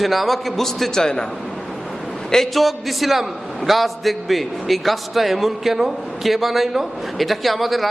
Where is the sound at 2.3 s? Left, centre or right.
Centre.